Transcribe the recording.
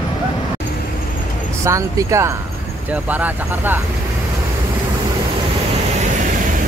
Santika Jepara Jakarta.